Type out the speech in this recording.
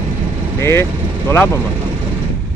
Neyi? Dolabı mı?